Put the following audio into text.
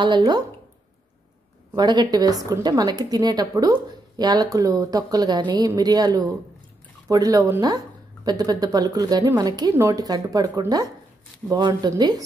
పాలల్లో వడగట్టి వేసుకుంటే మనకి తినేటప్పుడు యాలకులు తొక్కలు కానీ మిరియాలు పొడిలో ఉన్న పెద్ద పెద్ద పలుకులు కానీ మనకి నోటికి అడ్డుపడకుండా బాగుంటుంది.